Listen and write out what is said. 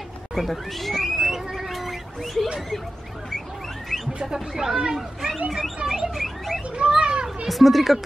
Куда пища? Смотри, как.